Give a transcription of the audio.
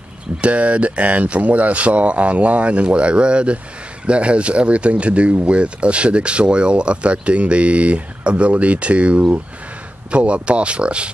dead, and from what I saw online and what I read, that has everything to do with acidic soil affecting the ability to pull up phosphorus.